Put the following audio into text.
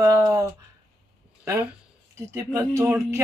Hein? T'étais pas dans le